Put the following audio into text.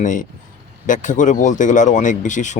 নেই। ব্যাখ্যা করে বলতে গেলে আরও অনেক বেশি।